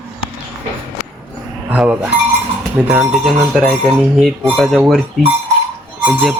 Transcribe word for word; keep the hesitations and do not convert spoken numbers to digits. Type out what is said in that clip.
हा बघा मित्रांनो, त्याच्यानंतर आहे का नाही, हे पोटाच्या वरती जे.